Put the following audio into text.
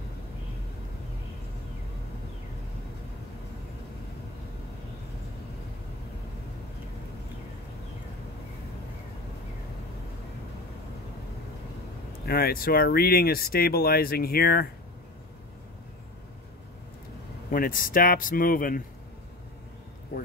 All right, so our reading is stabilizing here. When it stops moving, we're